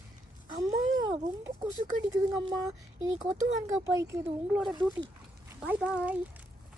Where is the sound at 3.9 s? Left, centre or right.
Centre.